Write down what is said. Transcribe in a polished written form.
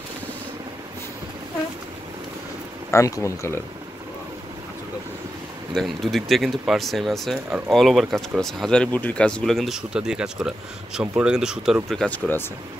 Uncommon colour দেখেন, দুদিক দিয়ে কিন্তু পার সেম আছে আর অল ওভার কাজ করা আছে। হাজারি বুটির কাজগুলো কিন্তু সুতা দিয়ে কাজ করা, সম্পূর্ণ কিন্তু সুতার উপরে কাজ করা আছে।